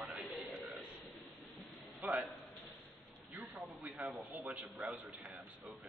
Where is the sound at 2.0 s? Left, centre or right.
Centre.